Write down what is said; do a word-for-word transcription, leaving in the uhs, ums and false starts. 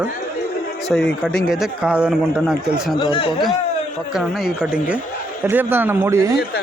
So ఇవి cutting అయితే కాదనుకుంటా నాకు తెలిసినంత వరకు. ఓకే, పక్కన ఉన్న ఇవి కటింగ్కి. ఎట్లా చెప్తానన్న మూడి?